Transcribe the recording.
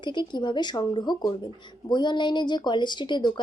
থেকে কিভাবে সংগ্রহ করবেন? বই অনলাইনে যে কলেজ স্ট্রিটে দোকান।